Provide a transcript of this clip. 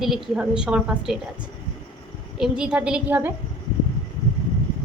দিলে কী হবে? সবার ফার্স্টে এটা আছে। এমজি ইথার দিলে কী হবে?